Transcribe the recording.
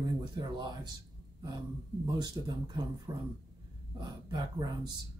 With their lives. Most of them come from backgrounds.